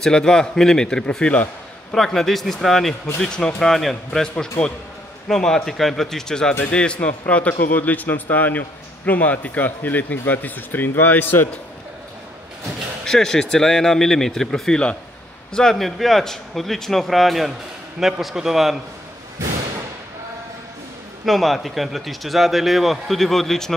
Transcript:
2 mm profila. Prag na desni strani odlično ohranjen, brez poškodb. Pnevmatika in platišče zadaj desno, prav tako v odličnem stanju. Pnevmatika je letnik 2023, še 6,1 mm profila. Zadnji odbijač odlično ohranjen, nepoškodovan. Pnevmatika in platišče zadaj levo, tudi v odličnem